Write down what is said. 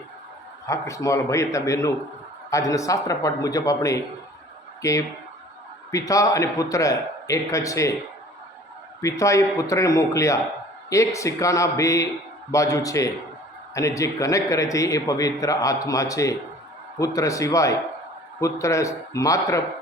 હા, કૃષ્ણ ભાઈ તથા બહેનો, આજના શાસ્ત્રપાઠ મુજબ આપણે કે પિતા અને પુત્ર એક જ છે. પિતાએ પુત્રને મોકલ્યા. એક સિક્કાના બે બાજુ છે અને જે કનેક્ટ કરે છે એ પવિત્ર આત્મા છે. પુત્ર સિવાય, પુત્ર માત્ર.